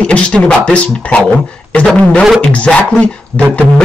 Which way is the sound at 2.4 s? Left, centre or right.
Left.